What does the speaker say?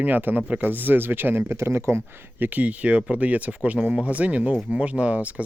Порівняти, наприклад, з звичайним п'ятирником, який продається в кожному магазині, ну, можна сказати.